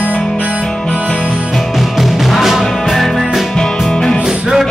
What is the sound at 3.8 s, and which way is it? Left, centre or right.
Music, centre.